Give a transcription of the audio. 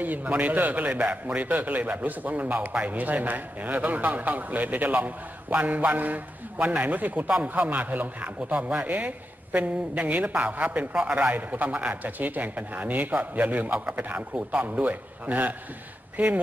ยินมาม อนิเตอร์ก็เลยแบบมอนิเตอร์ก็เลยแบบรู้สึกว่ามันเบาไปอย่างนี้ใช่ไหมเดี๋ยวเราต้องเลยเดี๋ยวจะลองวันไหนเมื่อที่ครูต้อมเข้ามาเธอลองถามครูต้อมว่าเอ๊ะเป็นอย่างนี้หรือเปล่าครับเป็นเพราะอะไรแต่ครูต้อมก็อาจจะชี้แจงปัญหานี้ก็อย่าลืมเอากลับไปถามครูต้อมด้วยนะฮะ พี่